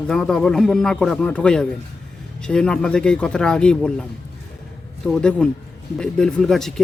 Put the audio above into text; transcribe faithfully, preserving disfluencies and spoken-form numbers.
সাবধানতা অবলম্বন না করে আপনারা ঠকে যাবেন, সেই জন্য আপনাদেরকে এই কথাটা আগেই বললাম। তো দেখুন, বেলফুল গাছ।